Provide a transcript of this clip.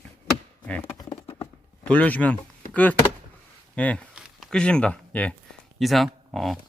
예. 돌려주시면 끝. 예, 끝입니다. 예, 이상.